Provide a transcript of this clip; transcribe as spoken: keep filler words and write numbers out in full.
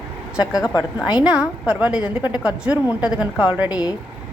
చక్కగా పడుతుంది. అయినా పర్వాలేదు, ఎందుకంటే ఖర్జూరం ఉంటుంది కనుక ఆల్రెడీ.